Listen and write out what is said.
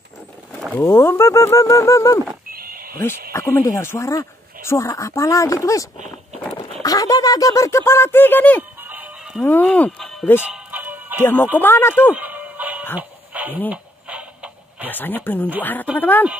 Bum, bum, bum, bum, bum, bum, bum. Guys, aku mendengar suara. Suara apa lagi tuh guys? Ada naga berkepala tiga nih. Guys, dia mau kemana tuh? Wow, ini biasanya penunjuk arah teman-teman.